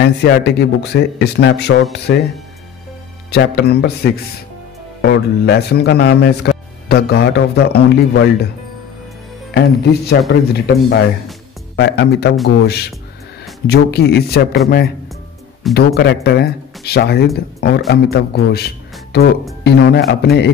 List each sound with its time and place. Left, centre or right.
0.0 s speech: left
3.3 s speech: left
9.5 s speech: left
15.7 s a man's voice: left